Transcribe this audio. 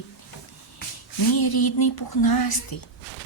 Мій рідний пухнастий.